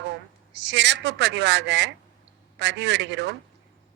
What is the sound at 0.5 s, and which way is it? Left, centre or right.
A woman's voice, right.